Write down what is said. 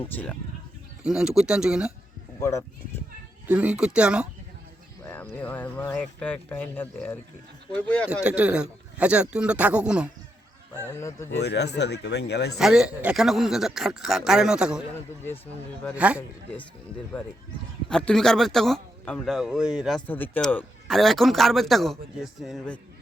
ছিলাম। কিনে আনছো, করতে আনছো কিনা? বড় থেকে। তুমি করতে আনো? ভাই, আমি আমার মা একটা একটা আইনা দেয় আর কি। একটা একটা করে। আচ্ছা, তোমরা থাকো কোনো? ভাই, আমরা তো ওই রাস্তা দিকে ভেঙে গেলাইছে। আরে এখানে কোন কারেন্টও থাকো? এখানে তো জেসমিনদের বাড়ি হ্যাঁ? থাকি, জেসমিনদের বাড়ি। আর তুমি কার বাড়ি থাকো? আমরা ওই রাস্তা দিকে। আরে এখন কার বাড়ি থাকো? জেসমিন ভাই।